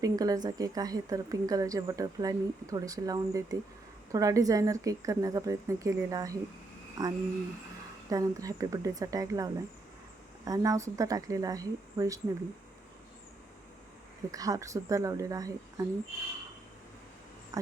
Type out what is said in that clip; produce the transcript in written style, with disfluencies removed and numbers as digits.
Pink कलरचा cake आहे, तर पिंक कलरचे बटरफ्लाय मी थोडेसे लावून देते. थोडा डिझायनर केक करण्याचा प्रयत्न केलेला आहे आणि त्यानंतर हॅपी बड्डेचा टॅग लावला आहे, नावसुद्धा टाकलेलं आहे वैष्णवी, एक हार्टसुद्धा लावलेला आहे आणि.